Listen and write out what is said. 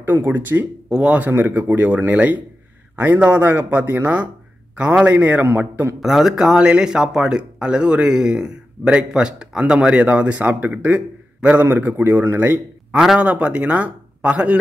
மட்டும் குடித்து உபவாசம் இருக்கக்கூடிய ஒரு நிலை. ஐந்தாவதாக பார்த்தீங்கன்னா காலை நேரம் மட்டும், அதாவது காலையிலே சாப்பாடு அல்லது ஒரு பிரேக்ஃபாஸ்ட் அந்த மாதிரி ஏதாவது சாப்பிட்டுக்கிட்டு விரதம் இருக்கக்கூடிய ஒரு நிலை. ஆறாவதாக பார்த்தீங்கன்னா பகல்